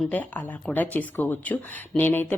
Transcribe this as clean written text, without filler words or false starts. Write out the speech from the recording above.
అలా కూడా చేసుకోవచ్చు. నేనైతే.